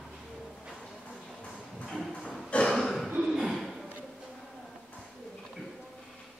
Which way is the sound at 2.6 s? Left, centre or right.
Centre.